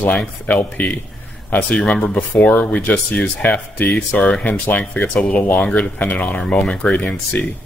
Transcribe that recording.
Length, LP. So you remember before we just used half D, so our hinge length gets a little longer depending on our moment gradient C.